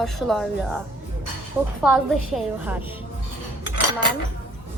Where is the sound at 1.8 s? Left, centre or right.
Centre.